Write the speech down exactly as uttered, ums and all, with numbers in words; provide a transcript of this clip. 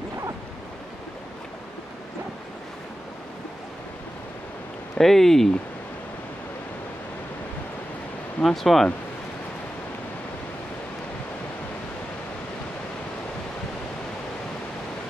Hey! Nice one.